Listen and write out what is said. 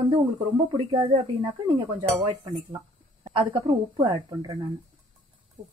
வந்து உங்களுக்கு ரொம்ப பிடிக்காது அப்படின்னாக்கா நீங்கள் கொஞ்சம் அவாய்ட் பண்ணிக்கலாம். அதுக்கப்புறம் உப்பு ஆட் பண்ணுறேன் நான்.